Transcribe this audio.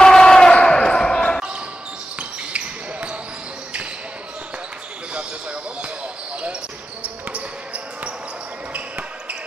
Z kim wygracie? Zajową?